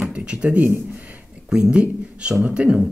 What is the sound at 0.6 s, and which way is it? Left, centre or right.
Speech, right.